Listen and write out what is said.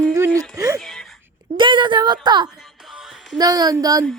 유니 내가 잡았다. 난.